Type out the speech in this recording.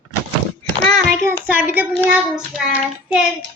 Ha arkadaşlar, bir de bunu yazmışlar. Sev.